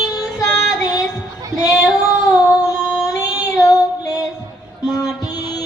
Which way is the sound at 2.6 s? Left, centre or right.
Left.